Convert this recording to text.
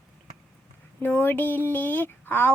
ನೋಡಿ ಇಲ್ಲಿ.